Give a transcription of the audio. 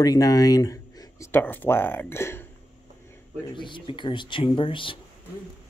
49 star flag. There's the speaker's chambers.